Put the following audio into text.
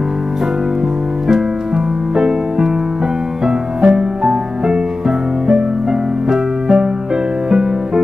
(no speech)